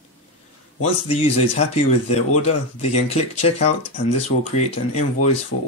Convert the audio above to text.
Once the user is happy with their order, they can click checkout and this will create an invoice for